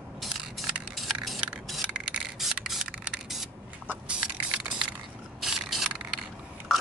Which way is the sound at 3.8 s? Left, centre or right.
Right.